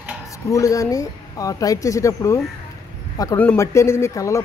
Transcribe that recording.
స్క్రూలు కానీ టైట్ చేసేటప్పుడు అక్కడ ఉన్న మట్టి అనేది మీ కళ్ళలో.